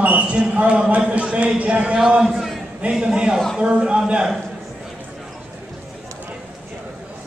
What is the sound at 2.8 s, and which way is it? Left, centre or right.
A man's voice, centre.